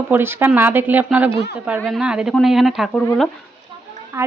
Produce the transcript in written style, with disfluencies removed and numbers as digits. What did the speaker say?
পরিষ্কার না দেখলে আপনারা বুঝতে পারবেন না। আর দেখুন এখানে ঠাকুরগুলো। আর।